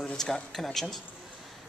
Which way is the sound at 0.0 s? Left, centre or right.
Centre.